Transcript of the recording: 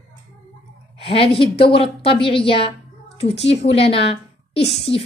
هذه الدورة الطبيعية تتيح لنا.